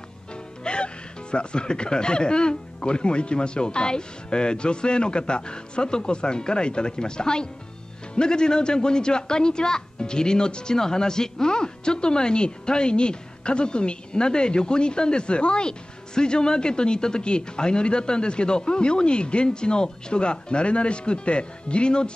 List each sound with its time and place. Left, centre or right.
0.7 s a man's voice: left